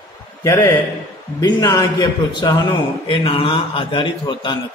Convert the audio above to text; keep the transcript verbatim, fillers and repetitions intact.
ત્યારે બિન નાણાકીય પ્રોત્સાહનો એ નાણાં આધારિત હોતા નથી.